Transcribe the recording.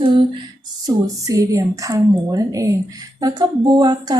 คือสูตรสี่เหลี่ยมคางหมูนั่นเอง แล้วก็บวกกั